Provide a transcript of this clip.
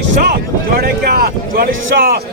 4400 টাকা, 4400।